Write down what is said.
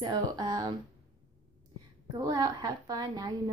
So go out, have fun. Now you know.